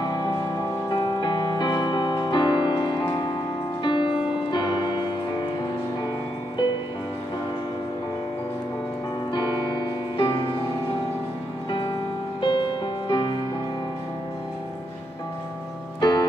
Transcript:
(no speech)